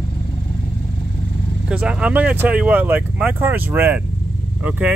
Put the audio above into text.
Because I'm not gonna tell you what, like, my car's red, okay?